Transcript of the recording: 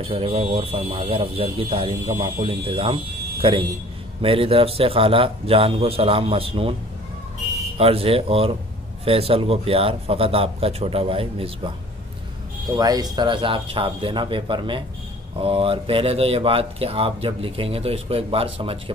मशवरे पर गौर फरमाकर अफजल की तालीम का माकूल इंतज़ाम करेंगे। मेरी तरफ से खाला जान को सलाम मसनून अर्ज़ है और फैसल को प्यार, फ़क़त आपका छोटा भाई मिसबाह। तो भाई इस तरह से आप छाप देना पेपर में। और पहले तो ये बात कि आप जब लिखेंगे तो इसको एक बार समझ के।